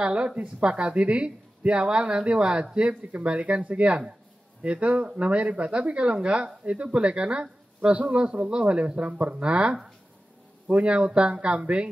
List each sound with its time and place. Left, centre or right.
0.0 s speech: right